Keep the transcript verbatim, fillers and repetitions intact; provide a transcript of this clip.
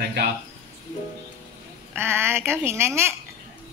蛋糕。啊，高平奶奶。